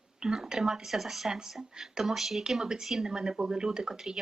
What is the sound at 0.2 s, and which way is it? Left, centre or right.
Speech, centre.